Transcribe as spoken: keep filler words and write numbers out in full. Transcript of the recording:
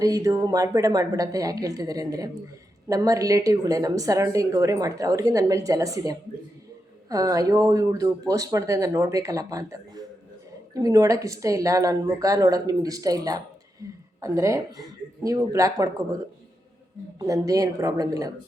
ಇದು ಮಾಡಬೇಡ ಮಾಡಬೇಡ ಅಂತ ಯಾಕೆ ಹೇಳ್ತಿದ್ದಾರೆ ಅಂದರೆ, ನಮ್ಮ ರಿಲೇಟಿವ್ಗಳೇ, ನಮ್ಮ ಸರೌಂಡಿಂಗ್ ಅವರೇ ಮಾಡ್ತಾರೆ. ಅವರಿಗೆ ನನ್ನ ಮೇಲೆ ಜಲಸ್ ಇದೆ, ಅಯ್ಯೋ ಇವಳ್ದು ಪೋಸ್ಟ್ ಮಾಡಿದೆ ನಾನು ನೋಡಬೇಕಲ್ಲಪ್ಪ ಅಂತ. ನಿಮಗೆ ನೋಡೋಕೆ ಇಷ್ಟ ಇಲ್ಲ, ನನ್ನ ಮುಖ ನೋಡೋಕೆ ನಿಮ್ಗೆ ಇಷ್ಟ ಇಲ್ಲ ಅಂದರೆ ನೀವು ಬ್ಲಾಕ್ ಮಾಡ್ಕೋಬೋದು, ನನ್ನದೇನು ಪ್ರಾಬ್ಲಮ್ ಇಲ್ಲ.